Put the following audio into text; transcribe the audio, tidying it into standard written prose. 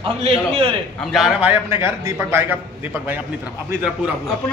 हम लेट नहीं हो रहे, हम जा रहे हैं भाई अपने घर। दीपक भाई का, दीपक भाई अपनी तरफ पूरा पूरा।